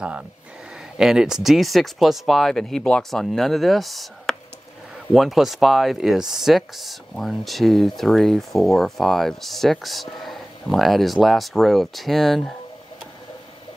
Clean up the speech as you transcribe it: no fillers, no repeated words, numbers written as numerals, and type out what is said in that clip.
Time. And it's D6 plus 5, and he blocks on none of this. 1 plus 5 is 6. 1, 2, 3, 4, 5, 6. I'm going to add his last row of 10.